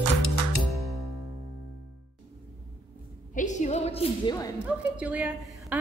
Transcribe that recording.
Hey Sheila, what you doing? Oh, hey Julia.